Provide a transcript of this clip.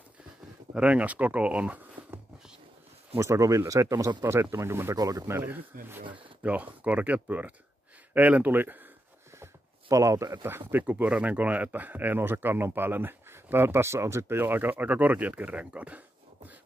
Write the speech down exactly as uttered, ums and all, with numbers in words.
Rengaskoko on, muistaako Ville, seitsemänsataaseitsemänkymmentä kolmekymmentäneljä. kolmekymmentäneljä, joo. Joo, korkeat pyörät. Eilen tuli palaute, että pikkupyöräinen kone, että ei nouse kannon päälle, niin tässä on sitten jo aika, aika korkeatkin renkaat.